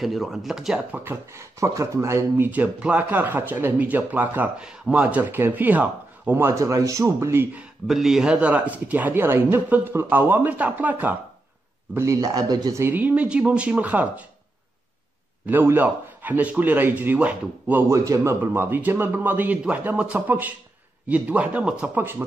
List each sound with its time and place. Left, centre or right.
0.0 s speech: centre
0.9 s speech: right
2.5 s speech: centre; by 7.4 s right
7.8 s speech: centre; by 11.1 s right
11.9 s speech: right
12.9 s speech: centre
15.4 s speech: right
17.8 s speech: right; by 21.9 s centre
21.9 s speech: right